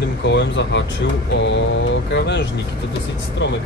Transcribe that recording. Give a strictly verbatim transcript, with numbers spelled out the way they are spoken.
Kołem zahaczył o krawężnik i to dosyć stromy.